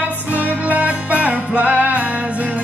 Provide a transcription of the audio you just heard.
Look like fireflies.